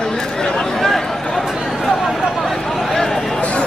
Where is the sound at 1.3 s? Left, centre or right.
Centre.